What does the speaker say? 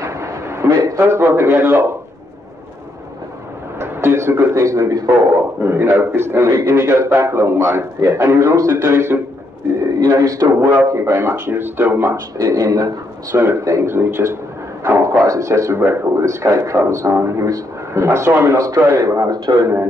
I mean, first of all, I think we had a lot of, did some good things with him before, you know, and he goes back a long way. Yeah. And he was also doing some, you know, he was still working very much, he was still much in the swim of things, and he just come off quite a successful record with the Skate Club and so on. And he was, I saw him in Australia when I was touring there.